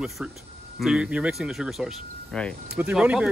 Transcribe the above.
With fruit. So you're mixing the sugar source. Right. But the Aronia berry.